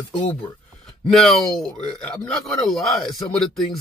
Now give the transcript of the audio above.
Uber. Now, I'm not going to lie, some of the things